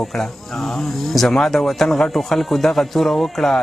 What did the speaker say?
وکړه. زما د وطن غټو خلکو دغه توره وکړه.